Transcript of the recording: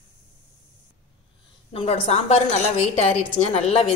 நம்மளோட சாம்பார் நல்லா வெயிட் ஆறிடுச்சுங்க. நல்லா.